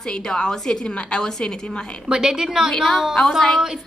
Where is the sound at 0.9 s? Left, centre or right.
Left.